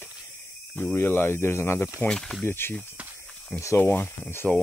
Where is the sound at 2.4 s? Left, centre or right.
Left.